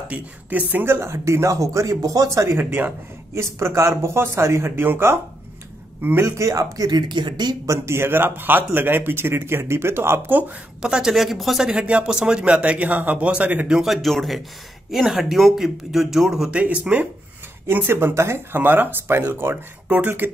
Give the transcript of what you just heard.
तो ये सिंगल हड्डी ना होकर ये बहुत सारी हड्डियां, इस प्रकार बहुत सारी हड्डियों का मिलके आपकी रीढ़ की हड्डी बनती है। अगर आप हाथ लगाएं पीछे रीढ़ की हड्डी पे तो आपको पता चलेगा कि बहुत सारी हड्डियां, आपको समझ में आता है कि हाँ हाँ बहुत सारी हड्डियों का जोड़ है। इन हड्डियों के जो जोड़ होते हैं इसमें, इनसे बनता है हमारा spinal cord. Total कितने